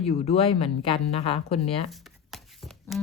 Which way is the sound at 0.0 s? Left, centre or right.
Centre.